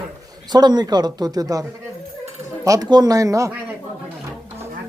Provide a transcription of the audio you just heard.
सोडा, मी काढतो ते दार. आत कोण नाही ना?